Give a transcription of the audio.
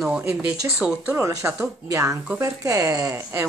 E invece sotto l'ho lasciato bianco perché è